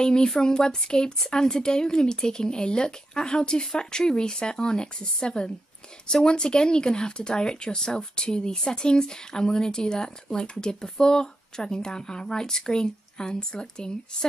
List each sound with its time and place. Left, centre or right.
0.0 s speech: centre